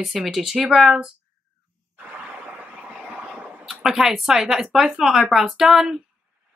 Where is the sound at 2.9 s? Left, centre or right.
Centre.